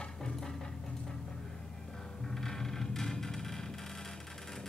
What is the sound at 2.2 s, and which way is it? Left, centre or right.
Music, centre.